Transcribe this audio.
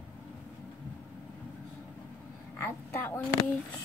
Add that one you.